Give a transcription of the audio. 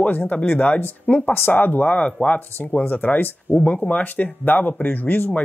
Rentabilidades. No passado, lá 4, 5 anos atrás, o Banco Master dava prejuízo, mas